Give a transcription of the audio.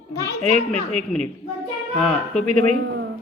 एक मिनिट, एक मिनिट. हां, टोपी दे बाई.